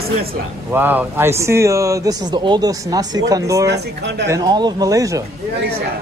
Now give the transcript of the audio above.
Wow, I see this is the oldest nasi kandar in all of Malaysia.